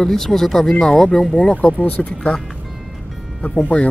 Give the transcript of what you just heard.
Ali, se você está vindo na obra, é um bom local para você ficar acompanhando.